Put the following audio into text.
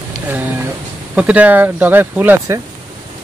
প্রতিটা ডগায় ফুল আছে।